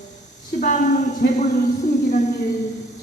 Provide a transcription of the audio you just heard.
시방 재불 숨기는 일.